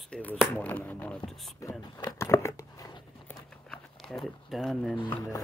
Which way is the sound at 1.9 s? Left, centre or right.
Centre.